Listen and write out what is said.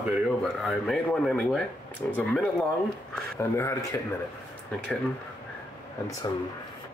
Video, but I made one anyway. It was a minute long, and it had a kitten in it. A kitten and some.